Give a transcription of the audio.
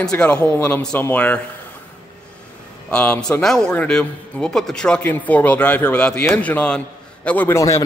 I got a hole in them somewhere. So now what we're gonna do, we'll put the truck in four-wheel drive here without the engine on. That way we don't have